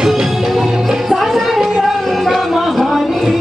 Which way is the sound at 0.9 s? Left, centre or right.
Centre.